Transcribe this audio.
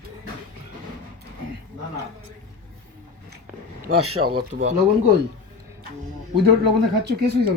মাশাআল্লাহ। লবণ কই? উইদাউট লবণে খাচ্ছ, কেস হয়ে যাবে।